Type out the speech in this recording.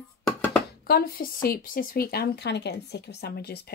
Gone for soups this week. I'm kind of getting sick of sandwiches.